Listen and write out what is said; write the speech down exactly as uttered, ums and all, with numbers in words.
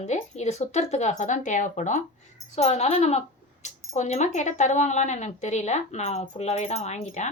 வந்து இது சுற்றுறதுக்காக தான் தேவைப்படும். ஸோ அதனால் நம்ம கொஞ்சமாக கேட்டால் தருவாங்களான்னு எனக்கு தெரியல. நான் ஃபுல்லாகவே தான் வாங்கிட்டேன்.